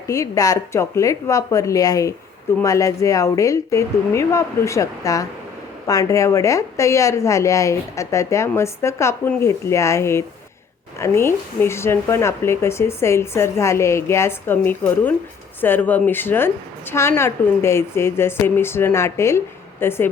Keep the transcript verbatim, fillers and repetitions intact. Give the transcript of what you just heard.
Dark chocolate वापरले आहे. तुम्हाला जे आवडेल ते तुम्ही वापरू शकता. पांढऱ्या वड्या तयार झाल्या आहेत. आता त्या मस्त कापून घेतल्या आहेत आणि मिश्रण पण आपले कसे सैलसर झाले आहे. गॅस कमी करून सर्व मिश्रण छान आटून द्यायचे. जसे मिश्रण आटेल तसे.